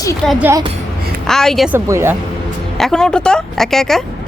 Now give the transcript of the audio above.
I গেছে বইরা। এখন ওঠো তো একা একা।